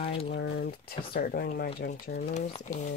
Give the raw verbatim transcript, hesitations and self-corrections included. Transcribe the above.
I learned to start doing my junk journals in.